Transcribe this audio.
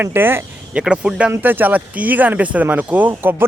అంటే ఇక్కడ ఫుడ్ అంతా చాలా తీయగా అనిపిస్తుంది మనకు. కొబ్బరి.